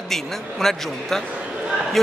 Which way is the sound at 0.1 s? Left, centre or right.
Centre.